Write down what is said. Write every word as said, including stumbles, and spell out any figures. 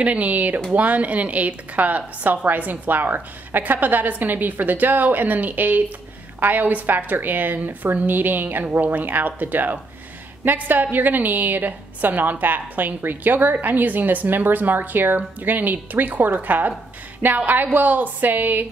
Gonna need one and an eighth cup self-rising flour. A cup of that is gonna be for the dough, and then the eighth I always factor in for kneading and rolling out the dough. Next up, you're gonna need some non-fat plain Greek yogurt. I'm using this Member's Mark here. You're gonna need three quarter cup. Now I will say